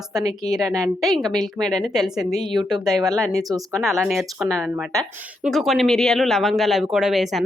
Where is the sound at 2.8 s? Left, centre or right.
Centre.